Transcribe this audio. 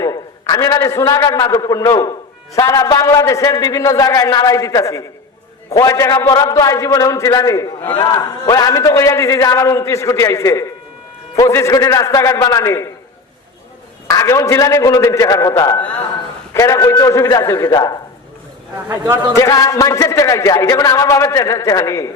আমি খালি চুনারুঘাট মাধবপুর নৌ, সারা বাংলাদেশের বিভিন্ন জায়গায় নাড়াই দিতাছি। কয় টাকা বরাদ্দ আই জীবনে শুনছিলানি? ওই আমি তো কইয়া দিছি যে আমার 29 কোটি আইছে, 25 কোটি রাস্তাঘাট বানানি। আগে শুনছিলানি কোনোদিন টাকার কথা? কেরা কইতে অসুবিধা আছিল কিতা? টাকা মানুষের টাকা, এটা কোনো আমার বাবার টাকা নেই।